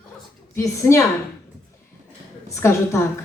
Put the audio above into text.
Пісняр. Скажу так.